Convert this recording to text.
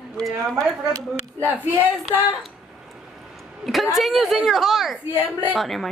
Yeah, I might have forgot the booze. La fiesta Continues in your heart. Siempre. Oh, never mind.